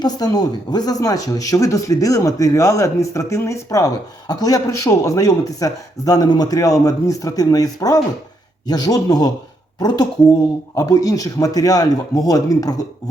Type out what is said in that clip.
Постанові ви зазначили, що ви дослідили матеріали адміністративної справи. А коли я прийшов ознайомитися з даними матеріалами адміністративної справи, я жодного протоколу або інших матеріалів мого.